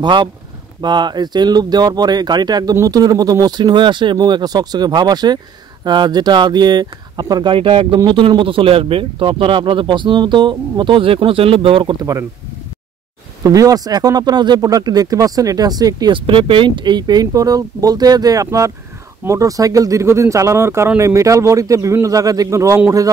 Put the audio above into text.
ভাব বা এই চেইন লুপ দেওয়ার পরে গাড়িটা একদম নতুনের মতো মসৃণ হয়ে আসে এবং একটা চকচকে ভাব আসে, যেটা দিয়ে আপনার গাড়িটা একদম নতুনের মতো চলে আসবে। তো আপনারা আপনাদের পছন্দ মতো যে কোনো চেইন লুপ ব্যবহার করতে পারেন। তো ভিউয়ার্স, এখন আপনারা যে প্রোডাক্টটি দেখতে পাচ্ছেন এটা হচ্ছে একটি স্প্রে পেইন্ট। এই পেইন্ট বলতে যে আপনার মোটর সাইকেল দীর্ঘদিন চালানোর কারণে মেটাল বডিতে বিভিন্ন জায়গায় দেখবেন রং উঠে।